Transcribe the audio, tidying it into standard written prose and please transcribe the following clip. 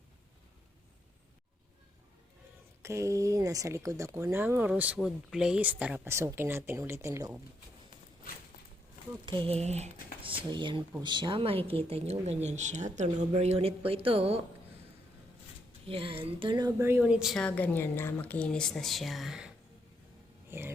Okay, nasa likod ako ng Rosewood Place. Tara, pasukin natin ulit yung loob. Okay. So, yan po siya. Makikita nyo, ganyan siya. Turnover unit po ito. Yan, turnover unit siya. Ganyan na, makinis na siya. Yan.